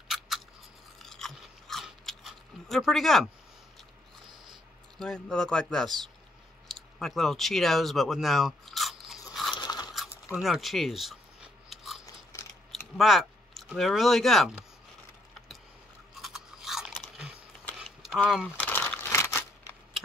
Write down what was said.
They're pretty good. They look like this. Like little Cheetos, but with no cheese. But they're really good.